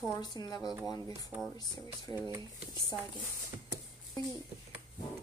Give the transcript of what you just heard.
Horse in level 1 before, so it's really exciting.